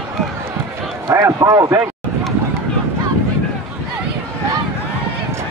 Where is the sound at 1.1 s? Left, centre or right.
Right.